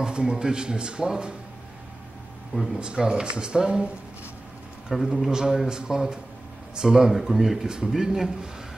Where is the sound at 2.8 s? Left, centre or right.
Right.